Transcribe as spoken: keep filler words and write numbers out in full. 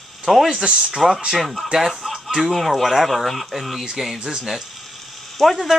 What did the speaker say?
It's always destruction, death, doom, or whatever in, in these games, isn't it? Why isn't there